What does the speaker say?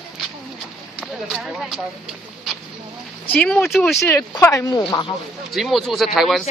那个是台湾杉。吉木柱是桧木嘛？哈。吉木柱是台湾。